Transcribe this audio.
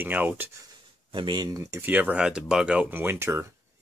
Out. I mean, if you ever had to bug out in winter,